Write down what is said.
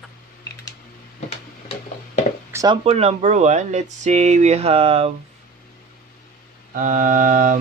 Example number 1, let's say we have